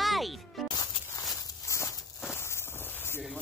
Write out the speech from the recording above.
Right.